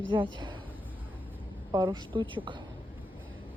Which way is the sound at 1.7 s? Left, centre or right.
Centre.